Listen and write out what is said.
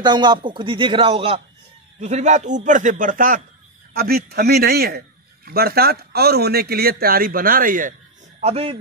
बताऊंगा, आपको खुद ही दिख रहा होगा। दूसरी बात, ऊपर से बरसात अभी थमी नहीं है, बरसात और होने के लिए तैयारी बना रही है। अभी।